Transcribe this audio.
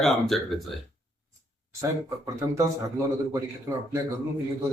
आमच्याकडेच आहे. साहेब, प्रथमतःच हदगाव नगरपालिकेतून आपल्या घरून उमेदवारी.